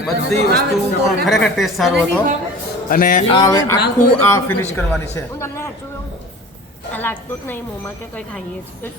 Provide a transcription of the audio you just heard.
બધી વસ્તુમાં ખરેખર ટેસ્ટ સારો હતો અને આ હવે આખું આ ફિનિશ કરવાની છે. હું તમને સાચું કહું, આ લાગતું જ નહીં મોંમાં કે કંઈ ખાઈએ છીએ.